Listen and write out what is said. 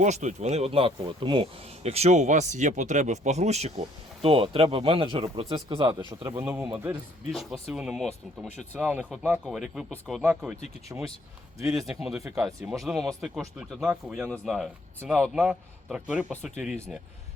Коштують вони однаково. Тому, якщо у вас є потреби в погрузчику, то треба менеджеру про це сказати, що треба нову модель з більш посиленим мостом, тому що ціна у них однакова, рік випуску однаковий, тільки чомусь дві різних модифікації. Можливо, мости коштують однаково, я не знаю. Ціна одна, трактори по суті різні.